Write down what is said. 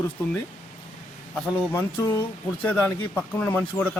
కురుస్తుంది. అసలు మంచు కురిచేదానికి పక్కనున్న మనిషి కూడా.